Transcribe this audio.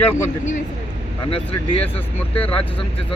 ಕೇಳ್ಕೊಂತೀನಿ. ನನ್ನ ಹೆಸರು DSS ಮೂರ್ತಿ, ರಾಜ್ಯ ಸಮಿತಿ.